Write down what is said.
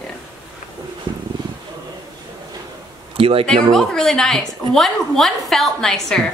You like They were both really nice. One felt nicer.